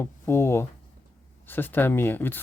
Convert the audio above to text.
По системі.